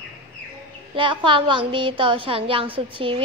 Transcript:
และความหวังดีต่อฉันอย่างสุดชีวิต